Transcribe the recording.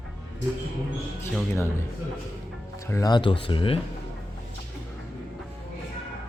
기억이 나네. 전라도술.